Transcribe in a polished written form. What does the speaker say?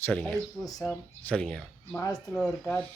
சரிங்க. தைப்பூசம். சரிங்க. மாதத்தில் ஒரு.